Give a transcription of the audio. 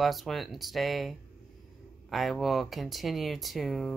Last Wednesday. I will continue to